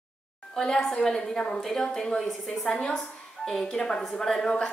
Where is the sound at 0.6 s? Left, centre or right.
Centre.